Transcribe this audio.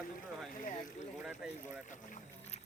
দুটো হয়নি, এই গোড়াটা হয়নি।